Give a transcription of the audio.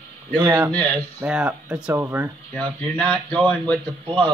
doing this. Yeah, it's over. You know, if you're not going with the flow.